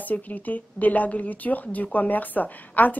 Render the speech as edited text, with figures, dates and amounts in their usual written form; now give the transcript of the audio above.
Sécurité, de l'agriculture, du commerce, entre